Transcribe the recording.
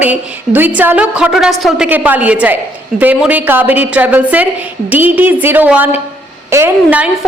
দুই চালক ঘটনাস্থল থেকে পালিয়ে যায়। ভেমুরি কাবেরী ট্রাভেলসের DD 01 N।